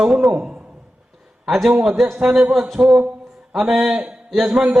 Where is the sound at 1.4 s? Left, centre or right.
Centre.